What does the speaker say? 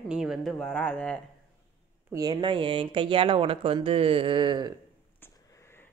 நீ வந்து வராத, ஏன்னா என் கையால் உனக்கு வந்து.